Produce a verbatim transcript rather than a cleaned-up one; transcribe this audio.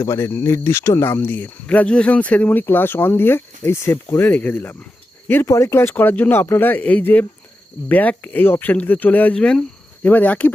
পারেন নির্দিষ্ট নাম দিয়ে। Graduation ceremony class one দিয়ে এই সেভ করে রেখে দিলাম। এরপরে ক্লাস করার জন্য আপনারা এই যে ব্যাক, এই অপশানটিতে চলে আসবেন। এবার একই।